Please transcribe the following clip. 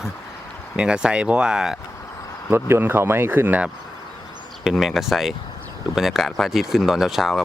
แมงกะไซเพราะว่า รถยนต์เขาไม่ให้ขึ้นนะครับ เป็นแมงกะไซดูบรรยากาศพระอาทิตย์ขึ้นตอนเช้าๆครับ